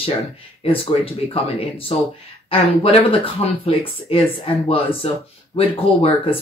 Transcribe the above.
Is going to be coming in. So whatever the conflicts is and was with co-workers.